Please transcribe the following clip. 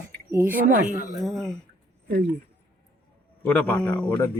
ইস কি। এই যে। ওটা বাটা, ওটা।